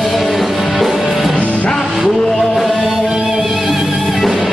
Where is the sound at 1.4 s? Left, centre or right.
Left.